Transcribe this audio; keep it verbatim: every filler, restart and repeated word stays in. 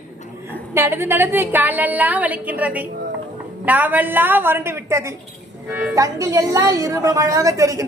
நடந்து நடந்து காலெல்லாம் வலிக்கின்றது, நாவெல்லாம் வறண்டு விட்டது, கண்கள் எல்லாம் இருமமாக தெரிகின்றது.